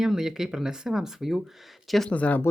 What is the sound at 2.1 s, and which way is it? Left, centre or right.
Speech, left.